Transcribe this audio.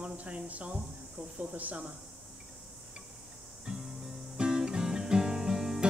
Montaigne song called For the Summer.